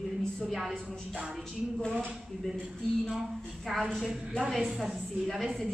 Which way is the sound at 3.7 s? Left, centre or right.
Centre.